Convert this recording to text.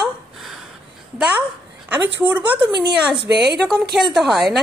দাও, আমি ছুড়বো, তুমি নিয়ে আসবে, এইরকম খেলতে হয় না।